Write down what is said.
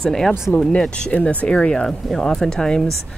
It's an absolute niche in this area. You know, oftentimes